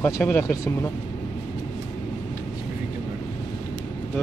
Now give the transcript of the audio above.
Kaça bırakırsın bunu? Hiçbir fikrim yok.